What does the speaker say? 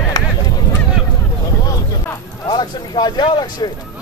Άλλαξε Μιχάλη, άλλαξε!